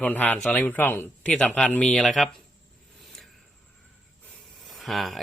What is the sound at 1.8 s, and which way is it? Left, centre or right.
Speech, centre.